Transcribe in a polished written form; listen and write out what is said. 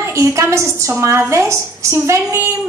Ειδικά μέσα στις ομάδες, συμβαίνει.